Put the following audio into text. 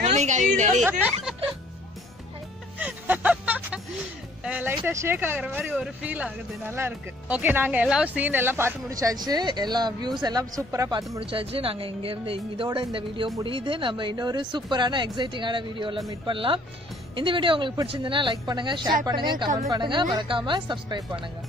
லைட்டா ஷேக் ஆகுற மாதிரி ஒரு ஃபீல் ஆகுது, நல்லா இருக்கு. ஓகே, நாங்க எல்லா சீன் எல்லாம் பார்த்து முடிச்சாச்சு, எல்லா வியூஸ் எல்லாம் சூப்பரா பார்த்து முடிச்சாச்சு. நாங்க இங்க இருந்து இதோட இந்த வீடியோ முடியுது. நம்ம இன்னொரு சூப்பரான எக்ஸைட்டிங்கான வீடியோல மீட் பண்ணலாம். இந்த வீடியோ உங்களுக்கு பிடிச்சிருந்ததுன்னா லைக் பண்ணுங்க, ஷேர் பண்ணுங்க, கமெண்ட் பண்ணுங்க, மறக்காம சப்ஸ்கிரைப் பண்ணுங்க.